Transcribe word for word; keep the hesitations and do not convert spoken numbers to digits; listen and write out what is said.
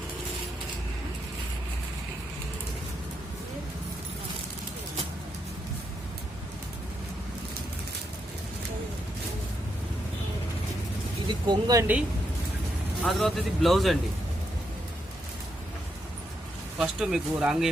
ఇది కొంగు అండి. ఆ తర్వాత ఇది బ్లౌజ్ అండి. ఫస్ట్ మీకు రాంగ్.